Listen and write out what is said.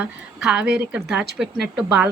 కావేరి ఇక్కడ దాచిపెట్టినట్టు.